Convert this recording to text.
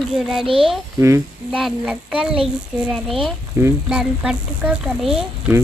చూడండి, దాని లెక్కలు చూడండి, దాన్ని పట్టుకోకరి.